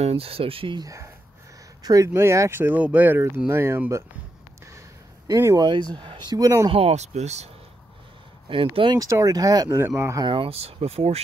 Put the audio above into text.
So she treated me actually a little better than them. But anyways, she went on hospice, and things started happening at my house before.